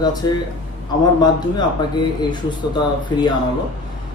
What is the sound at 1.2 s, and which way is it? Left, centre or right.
Speech, centre.